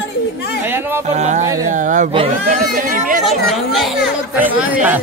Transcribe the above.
Allá no va por papeles. Ya va por.